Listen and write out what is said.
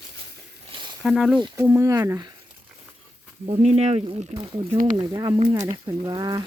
คันเอาลูกกูเมื่อนะ บ่มีแนวอุดยงอุดโยงนะจะเอาเมื่อได้เพิ่นว่า